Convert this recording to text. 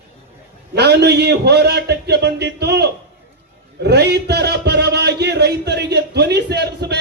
ನಾನು ಈ ಹೋರಾಟಕ್ಕೆ ಬಂದಿದ್ದು ರೈತರ ಪರವಾಗಿ, ರೈತರಿಗೆ ಧ್ವನಿ ಸೇರಿಸಬೇಕು.